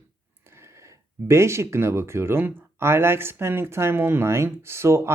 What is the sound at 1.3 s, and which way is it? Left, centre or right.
Speech, right.